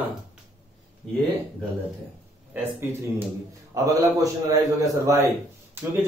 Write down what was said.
ये गलत है, sp3 नहीं होगी। अब अगला क्वेश्चन अराइज हो गया सर भाई, क्योंकि।